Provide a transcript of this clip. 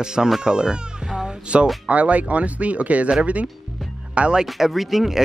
A summer color. Oh. So I like, honestly, okay, is that everything? I like everything.